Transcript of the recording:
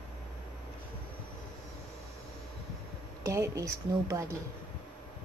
There is nobody.